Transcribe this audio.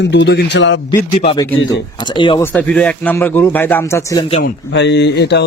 দুধও ইনশাআল্লাহ আরো বৃদ্ধি পাবে কিন্তু। আচ্ছা, এই অবস্থায় ভিডিও 1 নাম্বার গরু ভাই দাম চাচ্ছিলেন কেমন? ভাই এটা?